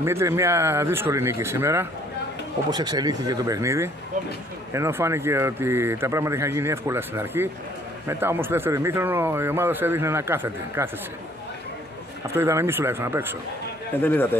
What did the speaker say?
Δημήτρη, μια δύσκολη νίκη σήμερα, όπως εξελίχθηκε το παιχνίδι. Ενώ φάνηκε ότι τα πράγματα είχαν γίνει εύκολα στην αρχή. Μετά όμως το δεύτερο ημίχρονο η ομάδα έδειχνε να κάθεσε. Αυτό είδαμε εμείς τουλάχιστον απ' έξω. Δεν είδατε.